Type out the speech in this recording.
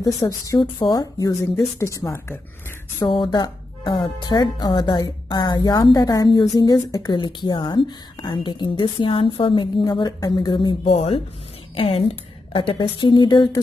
The substitute for using this stitch marker. So the yarn that I am using is acrylic yarn. I am taking this yarn for making our amigurumi ball and a tapestry needle to